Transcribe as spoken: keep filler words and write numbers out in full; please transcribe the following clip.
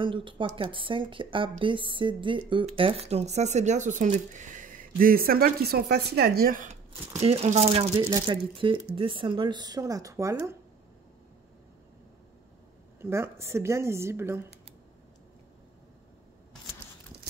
un, deux, trois, quatre, cinq, A, B, C, D, E, F. Donc ça, c'est bien, ce sont des, des symboles qui sont faciles à lire. Et on va regarder la qualité des symboles sur la toile. Ben, c'est bien lisible.